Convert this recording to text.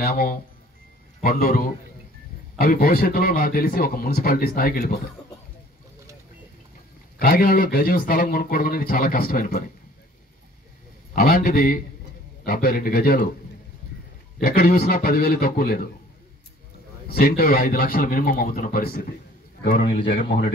నేమం, పండూరు అవి భవిష్యత్తులో నాకు తెలిసి ఒక మున్సిపాలిటీ స్థాయికి వెళ్ళిపోతాయి. కాకినాడలో గజం స్థలం కొనుక్కోవడం అనేది చాలా కష్టమైన పని. అలాంటిది 72 గజాలు ఎక్కడ చూసినా 10,000 తక్కువ లేదు. సెంటు 5 లక్షల మినిమం అమ్ముతున్న పరిస్థితి. గౌరవనీయులు జగన్మోహన్ రెడ్డి.